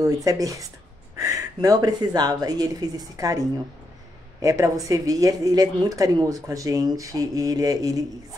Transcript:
Doido, você é besta. Não precisava. E ele fez esse carinho. É pra você ver. E ele é muito carinhoso com a gente. Ele.